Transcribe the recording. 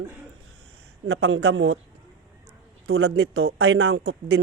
Na panggamot tulad nito ay naangkop din.